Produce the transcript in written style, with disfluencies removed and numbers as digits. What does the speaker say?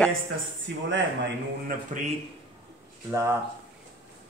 Estas scivolemaj nun pri la